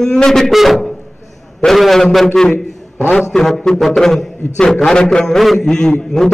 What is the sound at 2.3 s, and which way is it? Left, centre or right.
A man's voice, centre.